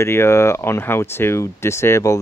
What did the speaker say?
Video on how to disable